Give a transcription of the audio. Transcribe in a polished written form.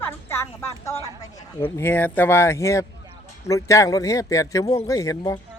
บ้านจานกับบ้านต่อกันไปนี่ รถแห่แต่ว่าแห่ รถจ้างรถแห่8 ชั่วโมงเคยเห็นบ่